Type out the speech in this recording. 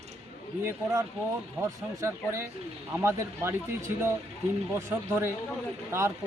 বিয়ে করার পর ঘর সংসার করে আমাদের বাড়িতেই ছিল 3 বছর ধরে। তারপর।